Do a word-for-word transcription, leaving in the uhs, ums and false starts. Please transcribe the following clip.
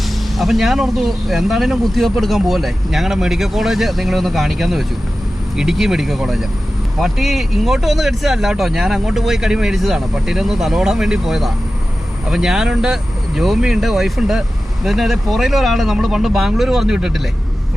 അപ്പം ഞാൻ ഓർത്തു എന്താണേലും കുത്തിവെപ്പ് എടുക്കാൻ പോകല്ലേ, ഞങ്ങളുടെ മെഡിക്കൽ കോളേജ് നിങ്ങളെ ഒന്ന് കാണിക്കാമെന്ന് വെച്ചു. Idukki medical college. പട്ടി ഇങ്ങോട്ട് വന്ന് കടിച്ചതല്ല കേട്ടോ, ഞാൻ അങ്ങോട്ട് പോയി കടി മേടിച്ചതാണ്. പട്ടീനെ ഒന്ന് തലോടാൻ വേണ്ടി പോയതാണ്. അപ്പം ഞാനുണ്ട്, ജോമിയുണ്ട്, വൈഫുണ്ട്. പിന്നെ അതേ പുറയിലൊരാൾ നമ്മൾ പണ്ട് ബാംഗ്ലൂർ പറഞ്ഞു വിട്ടിട്ടില്ലേ.